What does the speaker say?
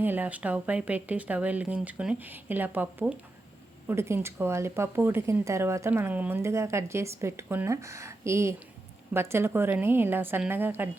ఇలా స్టవ్ పై పెట్టి స్టవ్ వెలిగించుకుని ఇలా పప్పు ఉడికించుకోవాలి. పప్పు ఉడికిన తర్వాత మనం ముందుగా కట్ చేసి పెట్టుకున్న ఈ బచ్చల కూరని ఇలా సన్నగా కట్.